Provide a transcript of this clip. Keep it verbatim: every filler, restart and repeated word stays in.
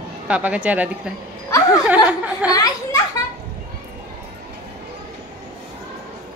पापा का चेहरा दिख रहा है।